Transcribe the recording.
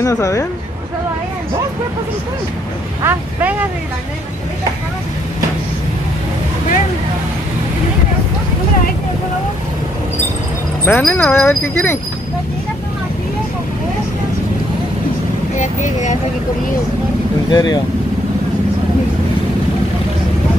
A ver. Solo ella. ¿Vos puede pasar usted? Ah, venga, la nena. Ven. Vea, nena, ve a ver qué quiere. Las chicas son así, como estas. Ella quiere quedarse aquí conmigo. ¿En serio?